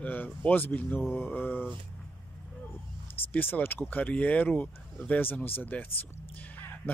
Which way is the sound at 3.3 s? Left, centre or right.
Left.